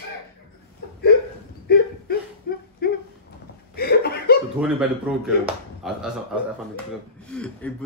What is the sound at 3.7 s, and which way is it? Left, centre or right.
Chuckle, left.